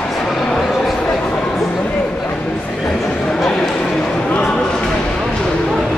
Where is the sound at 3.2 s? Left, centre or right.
Centre.